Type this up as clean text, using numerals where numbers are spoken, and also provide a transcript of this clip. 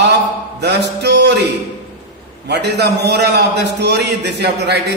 Of the story? What is the moral of the story? This you have to write in.